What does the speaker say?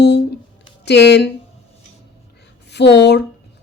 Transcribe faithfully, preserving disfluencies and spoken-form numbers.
Ten, four.